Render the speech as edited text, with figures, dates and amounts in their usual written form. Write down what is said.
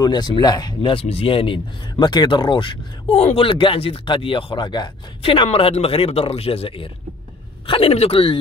ناس ملاح، ناس مزيانين، ما كيضروش. ونقول لك كاع نزيد قضية أخرى كاع، فين عمر هذا المغرب ضر الجزائر؟ خلينا نبداو.